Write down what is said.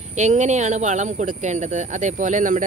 എങ്ങനെയാണ് വളം കൊടുക്കേണ്ടത്, അതേപോലെ നമ്മുടെ